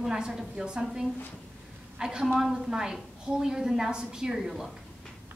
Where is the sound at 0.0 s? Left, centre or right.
Centre.